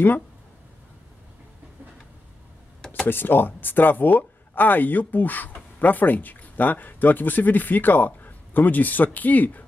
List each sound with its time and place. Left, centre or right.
3.1 s speech: left